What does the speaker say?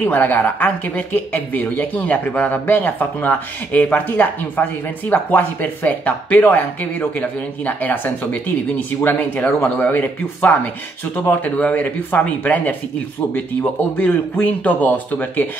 Prima la gara, anche perché è vero, Iachini l'ha preparata bene, ha fatto una partita in fase difensiva quasi perfetta, però è anche vero che la Fiorentina era senza obiettivi, quindi sicuramente la Roma doveva avere più fame sotto porta e doveva avere più fame di prendersi il suo obiettivo, ovvero il quinto posto, perché